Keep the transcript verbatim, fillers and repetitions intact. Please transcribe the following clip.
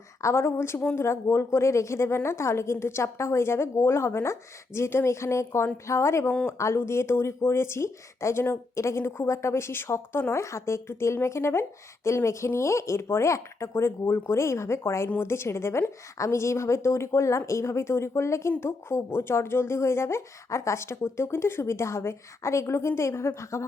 আবারও বলছি বন্ধুরা, গোল করে রেখে দেবেন না, তাহলে কিন্তু চাপটা হয়ে যাবে, গোল হবে না। যেহেতু আমি এখানে কর্নফ্লাওয়ার এবং আলু দিয়ে তৈরি করেছি, তাই জন্য এটা কিন্তু খুব একটা বেশি শক্ত নয়। হাতে একটু তেল মেখে নেবেন, তেল মেখে নিয়ে এরপরে একটা একটা করে গোল করে এইভাবে কড়াইয়ের মধ্যে ছেড়ে দেবেন। আমি যেইভাবে তৈরি করলাম এইভাবে তৈরি করলে কিন্তু খুব চটজলদি হয়ে যাবে আর কাজটা করতেও কিন্তু সুবিধা হবে। আর এগুলো কিন্তু এইভাবে ফাঁকা ফাঁকা।